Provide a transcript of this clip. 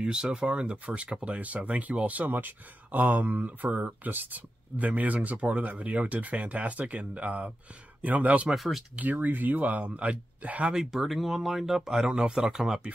Views so far in the first couple days, so thank you all so much for just the amazing support of that video. It did fantastic, and you know, that was my first gear review. I have a birding one lined up. I don't know if that'll come out before.